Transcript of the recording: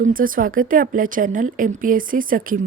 तुमचं स्वागत आहे आपल्या चॅनल MPSC सखी.